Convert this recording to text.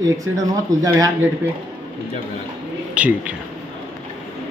Accident हुआ तुलजा विहार gate पे। ठीक है।